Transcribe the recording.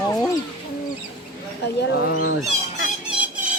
Yellow.